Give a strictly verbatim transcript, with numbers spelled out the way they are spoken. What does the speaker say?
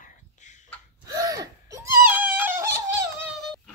Yay!